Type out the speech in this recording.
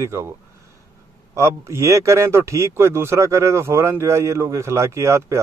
कहो। अब ये करें तो ठीक, कोई दूसरा करे तो फ़ौरन जो है ये लोग अखलाकियात पे।